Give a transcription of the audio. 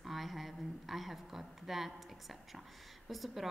I haven't, I have got that, etc. Questo però.